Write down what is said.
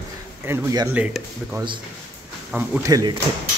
And we are late because हम उठे late थे।